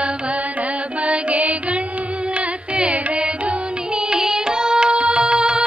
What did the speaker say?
ಬಗೆಗಣ್ಣ ತೆರೆದು ನೀನು.